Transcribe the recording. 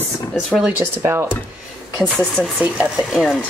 It's really just about consistency at the end.